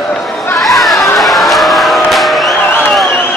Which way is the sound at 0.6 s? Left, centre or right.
Centre.